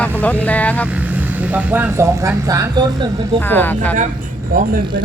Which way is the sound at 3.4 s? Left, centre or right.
Centre.